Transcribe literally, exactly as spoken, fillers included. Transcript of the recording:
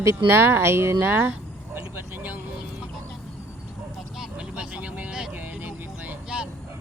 Bit na, ayun na. Malibatan niyang... Malibatan niyang may anak kaya hindi pa.